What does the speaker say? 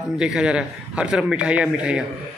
देखा जा रहा है हर तरफ मिठाइयाँ मिठाइयाँ।